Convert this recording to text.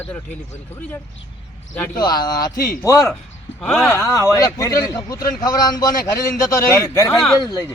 ઠેલી ભરી ખબર છે? ઈ તો હાથી. પોર. હા, હોય, એક થેલી. કૂતરાને ખવડાવવાનું બને ઘરે લઈને જતો રહી. ઘરે ખાઈ ગયો ને લઈ.